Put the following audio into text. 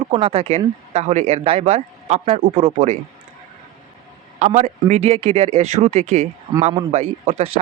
না থাকেন তাহলে এর দায়ভার আপনার উপরও পড়ে। আমার মিডিয়া কেরিয়ার এর শুরু থেকে মামুন ভাই অর্থাৎ।